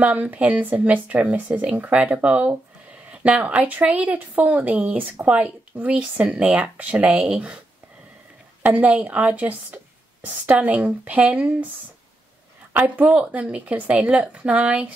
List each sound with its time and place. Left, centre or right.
0.0 s speech: right
8.6 s speech: centre
12.7 s speech: centre